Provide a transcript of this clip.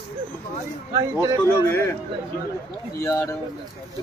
Vote तो लोगे। यार।